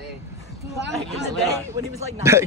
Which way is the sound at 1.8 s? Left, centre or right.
Centre.